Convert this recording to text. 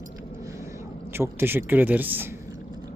Çok teşekkür ederiz.